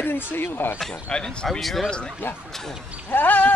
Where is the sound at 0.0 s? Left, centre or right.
Left.